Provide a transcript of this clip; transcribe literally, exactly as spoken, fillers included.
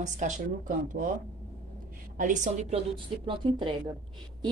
Umas caixas no canto, ó. Ali são de produtos de pronta entrega. E